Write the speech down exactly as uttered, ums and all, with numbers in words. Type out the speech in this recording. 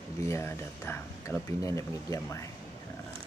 Dia datang. Kalau Penang dia panggil dia mai. Ha.